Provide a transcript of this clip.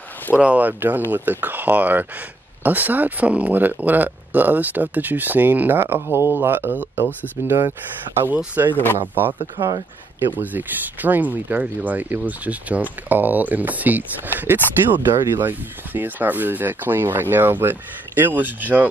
What all I've done with the car, aside from the other stuff that you've seen, not a whole lot else has been done. I will say that when I bought the car, it was extremely dirty. Like, it was just junk all in the seats. It's still dirty, like you can see, it's not really that clean right now, but it was junk.